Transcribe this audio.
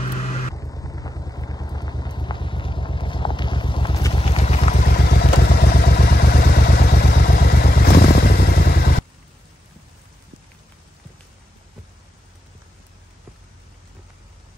(no speech)